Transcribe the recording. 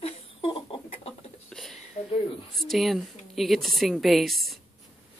Oh, gosh. I do. Stan, you get to sing bass.